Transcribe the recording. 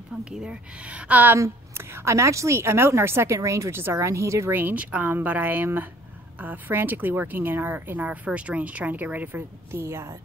Funky there. I'm out in our second range, which is our unheated range, but I am frantically working in our first range, trying to get ready for the